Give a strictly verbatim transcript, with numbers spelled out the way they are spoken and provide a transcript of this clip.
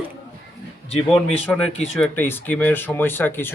জীবন মিশনের কিছু একটা স্কিমের সমস্যা কিছু।